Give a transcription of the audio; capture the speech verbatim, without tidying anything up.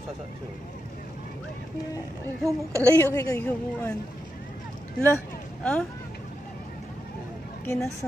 Sa sa Hubo kalayo kay kay hubuan. La, ah? Kinasa.